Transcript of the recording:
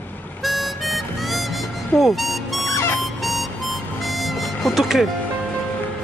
오! 어떡해.